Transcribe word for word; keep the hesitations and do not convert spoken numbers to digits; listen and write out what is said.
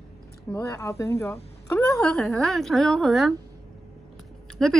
唔好嘢咬扁咗。咁咧，佢其實咧睇到佢咧，裏邊。